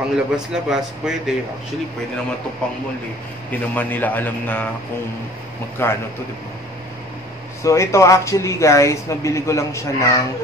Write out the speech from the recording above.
Panglabas-labas, pwede. Actually, pwede naman ito pang mall eh. Hindi naman nila alam na kung magkano to, di ba? So, ito actually guys, nabili ko lang siya ng